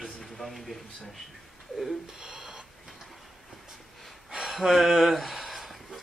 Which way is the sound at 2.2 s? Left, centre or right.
Centre.